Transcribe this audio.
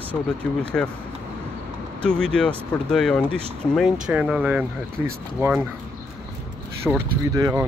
So that you will have 2 videos per day on this main channel and at least one short video.